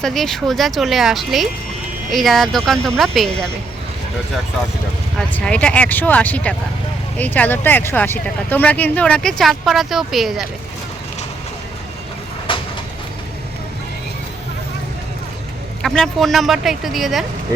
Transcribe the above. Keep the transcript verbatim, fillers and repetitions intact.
দিয়ে সোজা চলে আসলেই এই দাদার দোকান তোমরা পেয়ে যাবে। এটা হচ্ছে একশো আশি টাকা। আচ্ছা, এটা একশো আশি টাকা। এই চাদরটা একশো আশি টাকা। তোমরা কিন্তু ওনাকে চাঁদপাড়াতেও পেয়ে যাবে। আপনার ফোন নাম্বারটা একটু দিয়ে দেন।